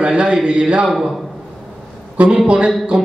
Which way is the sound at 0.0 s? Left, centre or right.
Right.